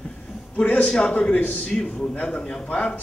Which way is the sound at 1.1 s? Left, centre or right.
Left.